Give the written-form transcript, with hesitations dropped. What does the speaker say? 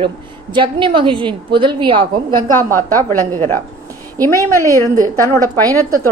ஜக்னி மகிழ்ச்சியின் புதல்வியாகவும் கங்கா மாதா விளங்குகிறார். இமயமலையிலிருந்து தன்னோட பயணத்தை